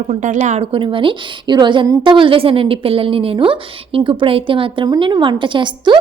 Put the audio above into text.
ఆడుకుంటారులే ఆడుకునివ్వని ఈ రోజంతా వదిలేసానండి పిల్లల్ని నేను. ఇంక ఇప్పుడైతే మాత్రము నేను వంట చేస్తూ.